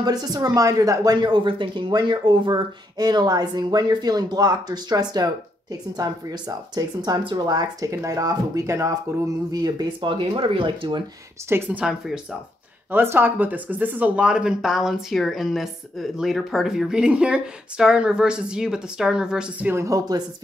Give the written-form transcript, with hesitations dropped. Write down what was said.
But it's just a reminder that when you're overthinking, when you're over analyzing, when you're feeling blocked or stressed out, take some time for yourself. Take some time to relax. Take a night off, a weekend off, go to a movie, a baseball game, whatever you like doing. Just take some time for yourself. Now let's talk about this, because this is a lot of imbalance here in this later part of your reading here. Star in reverse is you, but the star in reverse is feeling hopeless. It's